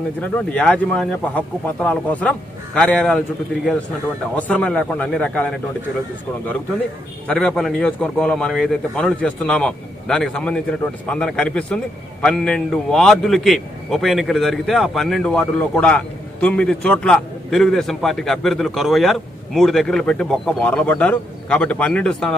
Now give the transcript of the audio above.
సంబంధించినటువంటి యాజమాన్యపు హక్కు పత్రాల కోసం కార్యాలయాల చుట్టూ తిరిగేసినటువంటి అవసరమే లేకుండా అన్ని రకాలైనటువంటి చర్యలు తీసుకోవడం జరుగుతుంది. సర్వేపల్లి నియోజకవర్గంలో మనం ఏదైతే పనులు చేస్తున్నామో దానికి సంబంధించినటువంటి స్పందన కనిపిస్తుంది. 12 వార్డులకి ఉప ఎన్నికలు జరిగితే ఆ 12 వార్డుల్లో కూడా 9 చోట్ల తెలుగుదేశం పార్టీకి అభ్యర్థులు కరువయ్యారు. 3 దగ్గరలు పెట్టి బొక్క బోర్లబడ్డారు. కాబట్టి 12 స్థానాలు.